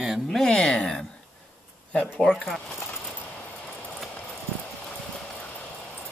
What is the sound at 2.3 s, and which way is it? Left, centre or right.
Speech, centre.